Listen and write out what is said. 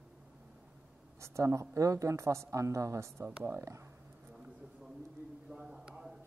Ist da noch irgendwas anderes dabei?